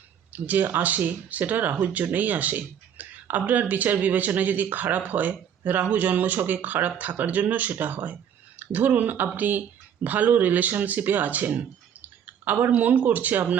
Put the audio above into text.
যে আসে সেটা রাহুর জন্যই আসে। আপনার বিচার বিবেচনা যদি খারাপ হয়, রাহু জন্মছকে খারাপ থাকার জন্য সেটা হয়। ধরুন আপনি ভালো রিলেশনশিপে আছেন, আবার মন করছে আপনার।